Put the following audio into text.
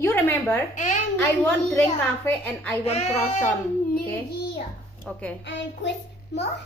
You remember? And I want drink coffee and I want croissant. Okay. New Year. Okay. And Christmas.